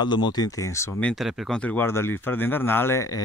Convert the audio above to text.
Caldo molto intenso, mentre per quanto riguarda il freddo invernale